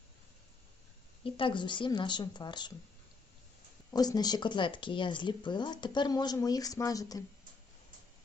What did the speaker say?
І так з усім нашим фаршем. Ось наші котлетки я зліпила, тепер можемо їх смажити.